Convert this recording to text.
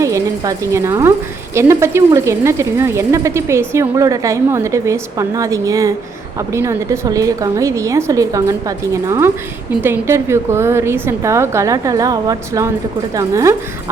என்னென்னு பார்த்தீங்கன்னா, என்னை பற்றி உங்களுக்கு என்ன தெரியும், என்னை பற்றி பேசி உங்களோட டைமை வந்துட்டு வேஸ்ட் பண்ணாதீங்க அப்படின்னு வந்துட்டு சொல்லியிருக்காங்க. இது ஏன் சொல்லியிருக்காங்கன்னு பார்த்தீங்கன்னா, இந்த இன்டர்வியூக்கு ரீசெண்டாக கலாட்டாவில் அவார்ட்ஸ்லாம் வந்துட்டு கொடுத்தாங்க.